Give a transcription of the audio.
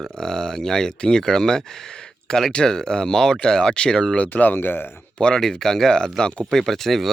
திங்கட்கிழமை கலெக்டர் மாவட்ட ஆட்சியர் அலுவலகத்தில் அவங்க போராடி இருக்காங்க. அதுதான் குப்பை பிரச்சனை.